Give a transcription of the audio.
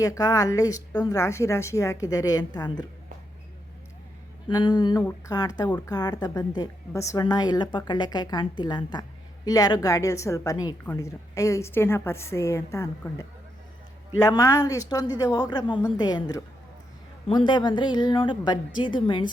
ಅಕ್ಕ ಅಲ್ಲೇ ಇಷ್ಟೊಂದು ರಾಶಿ ರಾಶಿ ಹಾಕಿದ್ದಾರೆ ಅಂತ ಅಂದರು. ನಾನು ಹುಡ್ಕಾಡ್ತಾ ಹುಡ್ಕಾಡ್ತಾ ಬಂದೆ, ಬಸವಣ್ಣ ಎಲ್ಲಪ್ಪ ಕಡಲೆಕಾಯಿ ಕಾಣ್ತಿಲ್ಲ ಅಂತ. ಇಲ್ಲಿ ಯಾರೋ ಗಾಡಿಯಲ್ಲಿ ಸ್ವಲ್ಪನೇ ಇಟ್ಕೊಂಡಿದ್ರು. ಅಯ್ಯೋ ಇಷ್ಟೇನಾ ಪರ್ಸೆ ಅಂತ ಅಂದ್ಕೊಂಡೆ. ಇಲ್ಲಮ್ಮ ಅಲ್ಲಿ ಎಷ್ಟೊಂದಿದೆ ಹೋಗ್ರಮ್ಮ ಮುಂದೆ ಅಂದರು. ಮುಂದೆ ಬಂದರೆ ಇಲ್ಲಿ ನೋಡಿ ಬಜ್ಜಿದು ಮೆಣಸು.